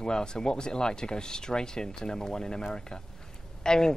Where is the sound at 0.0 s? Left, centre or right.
Left.